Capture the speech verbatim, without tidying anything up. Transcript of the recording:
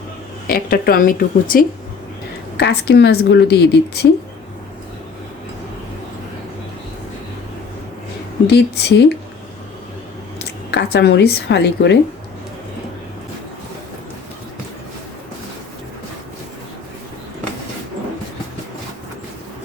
একটা টমেটো কুচি, কাসকি মাছগুলো দিয়ে দিচ্ছি। দিচ্ছি কাঁচামরিচ ফালি করে।